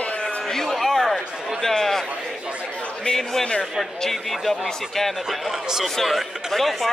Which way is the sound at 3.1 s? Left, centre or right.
Centre.